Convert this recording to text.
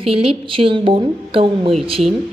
Philip chương 4 câu 19.